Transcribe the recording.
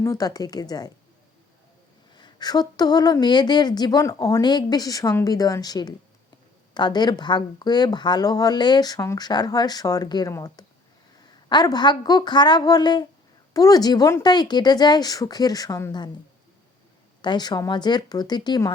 শূন্যতা থেকে যায়। সত্য হলো, মেয়েদের জীবন অনেক বেশি সংবেদনশীল। তাদের ভাগ্যে ভালো হলে সংসার হয় স্বর্গের মতো, আর ভাগ্য খারাপ হলে পুরো জীবনটাই কেটে যায় সুখের সন্ধানে। তাই সমাজের প্রতিটি।